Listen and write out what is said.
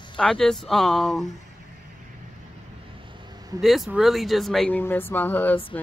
This really just made me miss my husband.